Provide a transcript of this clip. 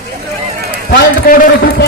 Point Koduru 2.